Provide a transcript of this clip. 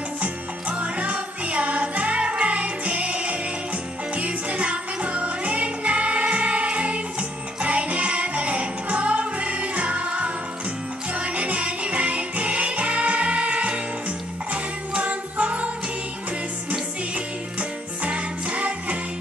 All of the other reindeer used to laugh and call him names. They never let poor Rudolph join in any reindeer games. Then one foggy Christmas Eve, Santa came.